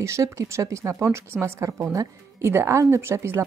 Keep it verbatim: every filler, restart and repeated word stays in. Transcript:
I szybki przepis na pączki z mascarpone, idealny przepis dla